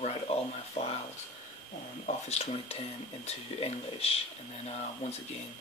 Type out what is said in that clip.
Write all my files on Office 2010 into English, and then once again.